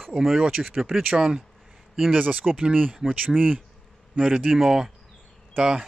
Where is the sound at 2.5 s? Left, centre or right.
Right.